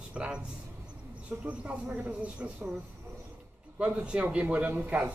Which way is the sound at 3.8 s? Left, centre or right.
Centre.